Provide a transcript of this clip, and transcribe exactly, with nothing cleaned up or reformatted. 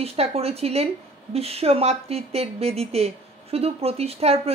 প্রতিষ্ঠা করেছিলেন বিশ্ব মাতৃত্বের বেদিতে। শুধু প্রতিষ্ঠার।